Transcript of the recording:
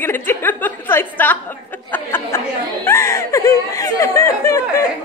Gonna do. It's like, stop.